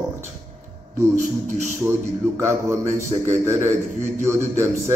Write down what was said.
Those who destroyed the local government secretariat videoed themselves.